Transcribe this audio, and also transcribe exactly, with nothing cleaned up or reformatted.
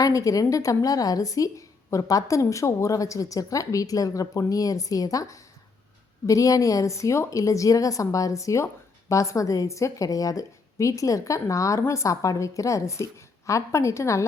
நான் இன்றைக்கி ரெண்டு டம்ளர் அரிசி ஒரு பத்து நிமிஷம் ஊற வச்சு வச்சுருக்கிறேன். வீட்டில் இருக்கிற பொன்னி அரிசியை தான், பிரியாணி அரிசியோ இல்லை ஜீரக சம்பா அரிசியோ பாஸ்மதி அரிசியோ கிடையாது. வீட்டில் இருக்க நார்மல் சாப்பாடு வைக்கிற அரிசி ஆட் பண்ணிவிட்டு நல்லா.